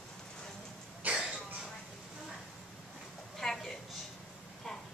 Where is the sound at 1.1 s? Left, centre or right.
Centre.